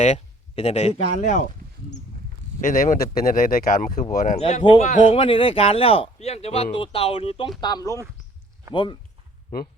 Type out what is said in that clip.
เป็นจังได ได้การแล้ว เป็นจังไดมันเป็นจังไดได้การมันคือบ่นั่น แต่โพงมันนี่ได้การแล้ว เพียงแต่ว่าตัวเต่านี่ต้องต่ำลง บ่ หึ